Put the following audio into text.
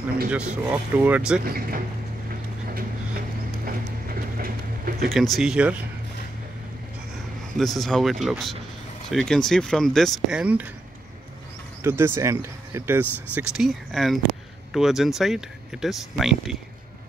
Let me just walk towards it. You can see here, this is how it looks. So you can see from this end to this end it is 60, and towards inside it is 90.